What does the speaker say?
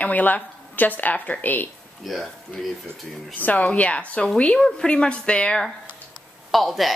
And we left just after 8. Yeah, like 8:15 or something. So yeah, so we were pretty much there all day.